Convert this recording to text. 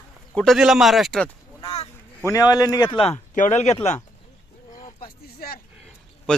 कुठं दिला महाराष्ट्रात? पुण्यावाल्यांनी घेतला. केवढ्याला घेतला? 35,000.